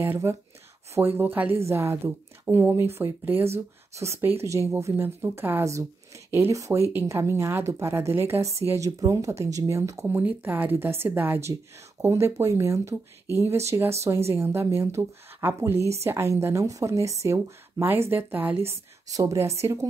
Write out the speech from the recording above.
Erva foi localizado. Um homem foi preso, suspeito de envolvimento no caso. Ele foi encaminhado para a Delegacia de Pronto Atendimento Comunitário da cidade. Com depoimento e investigações em andamento, a polícia ainda não forneceu mais detalhes sobre as circunstâncias.